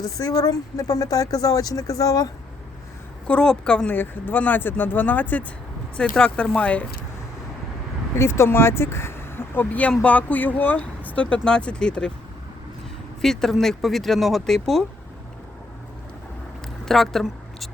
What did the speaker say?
Ресивером, не пам'ятаю, казала чи не казала. Коробка в них 12 на 12. Цей трактор має ліфтоматик. Об'єм баку його 115 літрів. Фільтр в них повітряного типу. Трактор.